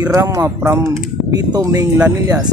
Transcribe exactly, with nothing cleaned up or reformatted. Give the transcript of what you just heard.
Rama from Vito Minglanilla.